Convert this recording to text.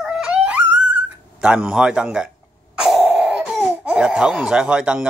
但係唔開燈嘅，日頭唔使開燈㗎。